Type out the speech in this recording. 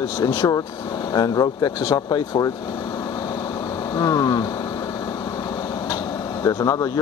Is insured and road taxes are paid for it. There's another.